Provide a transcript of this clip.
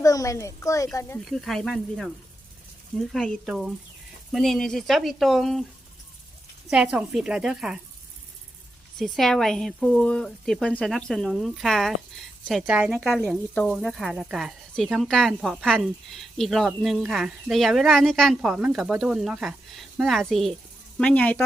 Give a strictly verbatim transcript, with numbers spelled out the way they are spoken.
เบิ่งแม่หนุ่ยก้อยก่อนเด้อ นี่คือไข่มันพี่น้อง นี่คือไข่อีโตง มื้อนี้นี่สิจับอีโตง แซ่ช่องฟิตแล้วเด้อค่ะ สิแซ่ไว้ให้ผู้ที่เพิ่นสนับสนุนค่าใช้จ่ายในการเลี้ยงอีโตงนะคะแล้วก็สิทำการเพาะพันธุ์อีกรอบหนึงค่ะ ระยะเวลาในการเพาะมันก็บ่โดนเนาะค่ะมันอาจสิมันใหญ่ตอน